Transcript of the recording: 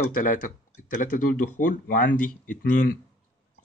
وتلاتة، التلاتة دول دخول، وعندي اتنين.